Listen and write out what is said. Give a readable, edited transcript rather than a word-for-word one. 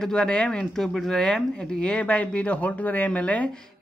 To the m into b to the m। ଏଠି ଏ Bai Veer whole to the m ହେଲେ।